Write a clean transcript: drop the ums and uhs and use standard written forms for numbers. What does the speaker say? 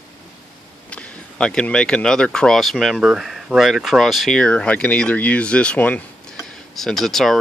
I can make another cross member right across here. I can either use this one since it's already